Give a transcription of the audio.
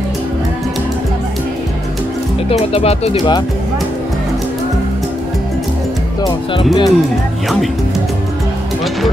Ito, mataba to, di ba? Ito, sarap yan. Yummy.